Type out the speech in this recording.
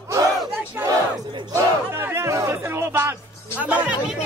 Tá vendo? Eu tô sendo roubado.